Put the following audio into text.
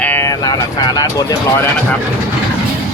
แอร์ราวหลังคาด้านบนเรียบร้อยแล้วนะครับ